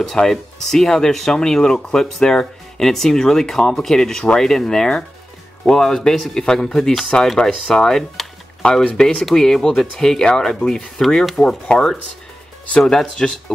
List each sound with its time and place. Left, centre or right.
0.0 s speech: centre